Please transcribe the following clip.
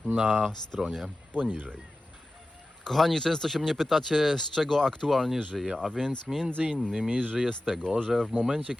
Na stronie poniżej. Kochani, często się mnie pytacie, z czego aktualnie żyję, a więc między innymi żyję z tego, że w momencie,